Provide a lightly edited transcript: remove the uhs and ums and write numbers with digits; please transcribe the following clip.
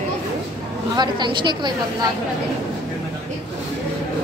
వాడి టెన్షన్ ఎక్కువైపోతుంది నాకు.